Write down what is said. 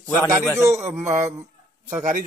सरकारी।